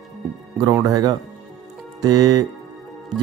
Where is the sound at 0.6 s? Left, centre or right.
Centre.